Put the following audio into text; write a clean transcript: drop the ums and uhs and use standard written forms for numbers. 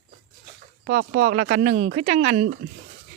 ปอกปอกแล้วก็นึ่งคือจังอัน